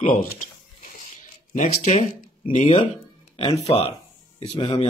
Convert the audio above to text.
Closed. Next है near and far. इसमें हम